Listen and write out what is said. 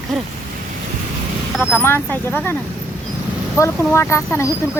खरं बघा माणसाचे बघा ना, पलकून वाट असताना इथून.